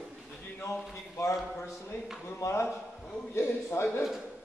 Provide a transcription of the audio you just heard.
Did you know King Bharat personally, Guru Maharaj? Oh, yes, I know.